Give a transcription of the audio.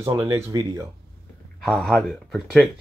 On the next video, how to protect.